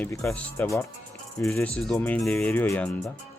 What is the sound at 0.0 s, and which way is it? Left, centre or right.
Speech, centre.